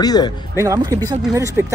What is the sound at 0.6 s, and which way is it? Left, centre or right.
Speech, centre.